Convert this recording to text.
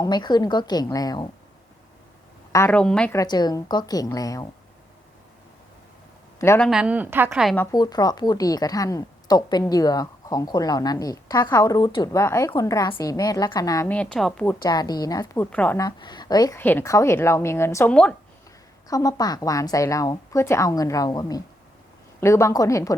ไม่ขึ้นก็เก่งแล้ว อารมณ์ไม่กระเจิงก็เก่งแล้ว แล้วดังนั้นถ้าใครมาพูดเพราะพูดดีกับท่านตกเป็นเหยื่อของคนเหล่านั้นอีก ถ้าเขารู้จุดว่า เอ้ย คนราศีเมษลัคนาเมษชอบพูดจาดีนะ พูดเพราะนะ เอ้ย เขาเห็นเรามีเงิน สมมุติเขามาปากหวานใส่เรา เพื่อจะเอาเงินเราก็มี หรือบางคนเห็นผล